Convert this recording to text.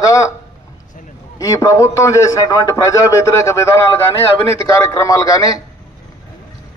ఈ ప్రభుత్వం చేసినటువంటి ప్రజా వ్యతిరేక విధానాలు కానీ, అవినీతి కార్యక్రమాలు కానీ.